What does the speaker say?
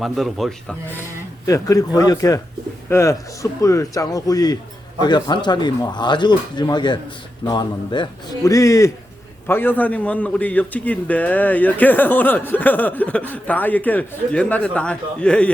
만들어 봅시다. 예, 그리고 이렇게 숯불 장어구이 여기 반찬이 뭐 아주 푸짐하게 나왔는데 우리 박 여사님은 우리 옆집인데 이렇게 오늘 다 이렇게 옛날에 다 예.